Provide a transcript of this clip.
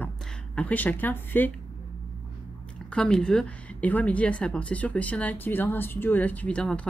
Après, chacun fait comme il veut et voit midi à sa porte. C'est sûr que s'il y en a un qui vit dans un studio et l'autre qui vit dans un 3